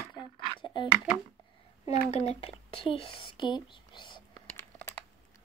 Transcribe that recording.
Okay, I've cut it open. Now I'm going to put 2 scoops.